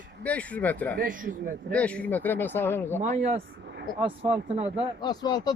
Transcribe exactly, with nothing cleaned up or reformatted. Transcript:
beş yüz metre. beş yüz metre. beş yüz metre mesafemiz var. Manyas asfaltına da Asfalta.